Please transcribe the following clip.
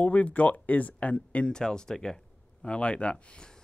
All we've got is an Intel sticker. I like that.